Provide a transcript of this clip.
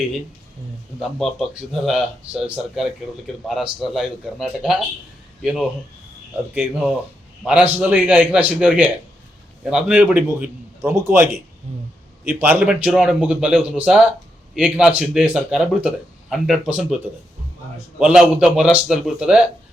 ನಮ್ಮ ಪಕ್ಷದ ಸರ್ಕಾರ ಕೆಡವಲಿಕ್ಕೆ ಮಹಾರಾಷ್ಟ್ರ ಅಲ್ಲ, ಇದು ಕರ್ನಾಟಕ. ಏನು ಅದಕ್ಕೆ ಏನು ಮಹಾರಾಷ್ಟ್ರದಲ್ಲಿ ಈಗ ಏಕನಾಥ್ ಶಿಂದೆ ಅವ್ರಿಗೆ ಏನು ಅದನ್ನ ಹೇಳ್ಬಿಡಿ. ಪ್ರಮುಖವಾಗಿ ಈ ಪಾರ್ಲಿಮೆಂಟ್ ಚುನಾವಣೆ ಮುಗಿದ ಮೇಲೆ ಇವತ್ತು ಸಹ ಏಕನಾಥ್ ಶಿಂದೆ ಸರ್ಕಾರ ಬೀಳ್ತದೆ, 100% ಬೀಳ್ತದೆ. ವಲ್ಲ ಉದ್ದ ಮಹಾರಾಷ್ಟ್ರದಲ್ಲಿ ಬೀಳ್ತದೆ.